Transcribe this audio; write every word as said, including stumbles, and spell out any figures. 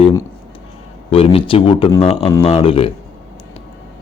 ഒരുമിച്ച് കൂട്ടുന്ന അന്നാളിൽ.